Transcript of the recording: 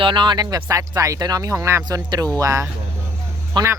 ตัวนอนยังแบบสะใจ ตัวนอนมีห้องน้ำส่วนตัว ห้องน้ำ